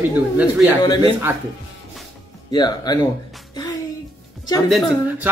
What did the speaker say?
Me do it. Let's react. You know what I mean? Let's act it. Yeah, I know. Hi, I'm dancing. So.